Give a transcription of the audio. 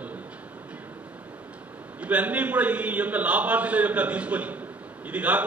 ఇవన్నీ కూడా ఈ యొక్క లాభార్థుల యొక్క తీసుకొని ఇది కాకుండా.